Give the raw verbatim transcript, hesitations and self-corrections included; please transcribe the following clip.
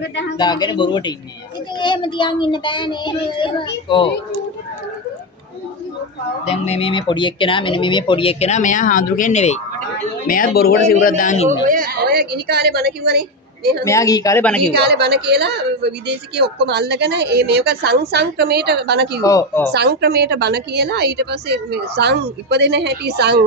දාගෙන බොරුවට ඉන්නේ. ඉතින් එහෙම තියන් ඉන්න බෑනේ. එහෙම එහෙම. ඔව්. දැන් මේ මේ මේ පොඩි එක්කෙනා මෙන්න මේ මේ පොඩි එක්කෙනා මෙයා හාමුදුරු කෙනෙක් නෙවෙයි. මෙයාත් බොරුවට සිවුරක් දාන් ඉන්නේ. ඔය ඔය ගිහි කාලේ බණ කිව්වනේ. මෙයා ගිහි කාලේ බණ කිව්වා. ගිහි කාලේ බණ කියලා විදේශිකයෝ ඔක්කොම අල්ලගෙන ඒ මේක සංසංක්‍රමයට බණ කිව්වා. සංක්‍රමයට බණ කියලා ඊට පස්සේ සං ඉපදෙන හැටි සං.